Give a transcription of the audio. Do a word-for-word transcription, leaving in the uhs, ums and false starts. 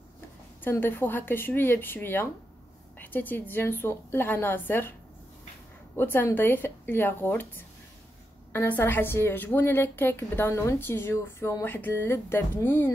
تنضيفو هكا شوية بشوية حتى تيتجانسوا العناصر، وتنضيف الياغورت. أنا صراحة تيعجبوني les cakes بدانون، تيجيو فيهم واحد اللذة بنينه.